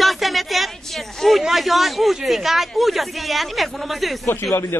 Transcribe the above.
A szemetet, úgy magyar, úgy cigány, úgy az ilyen, megmondom az őszintét. Kocsival.